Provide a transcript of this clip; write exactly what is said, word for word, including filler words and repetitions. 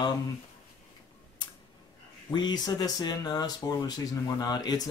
Um, we said this in uh, spoiler season and whatnot. It's